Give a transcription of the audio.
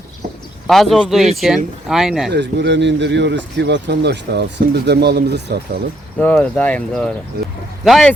Az olduğu için. Aynen. Mecburen indiriyoruz ki vatandaş da alsın, biz de malımızı satalım. Doğru dayım, doğru. Dayı.